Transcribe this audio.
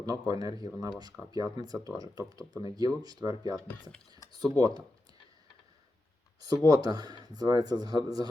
Одно по енергії вона важка. П'ятниця теж. Тобто понеділок, четвер, п'ятниця. Субота. Субота називається.